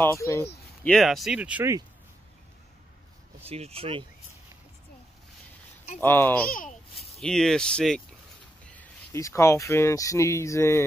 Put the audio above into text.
Coughing. Yeah, I see the tree. I see the tree. He is sick. He's coughing, sneezing.